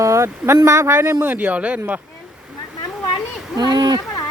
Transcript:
มันมาภายในมื้อเดียวเลยเห็นบ่ มาเมื่อวานนี้เมื่อวานนี้มาบ่หลา